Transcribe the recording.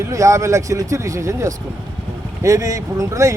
ఇల్లు 50 లక్షలు ఇచ్చి రిజిస్ట్రేషన్ చేసుకున్నాం. ఏది ఇప్పుడు ఉంటున్న.